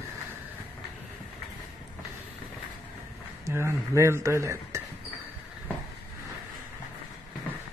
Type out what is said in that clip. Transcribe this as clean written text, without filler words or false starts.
Yan, male toilet.